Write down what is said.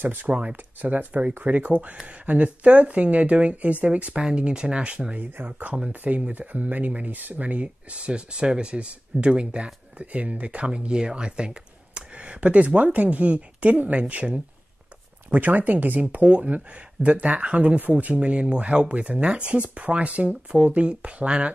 Subscribed. So that's very critical. And the third thing they're doing is they're expanding internationally. A common theme with many, many, many services doing that in the coming year, I think. But there's one thing he didn't mention, which I think is important that that 140 million will help with, and that's his pricing for the Planet.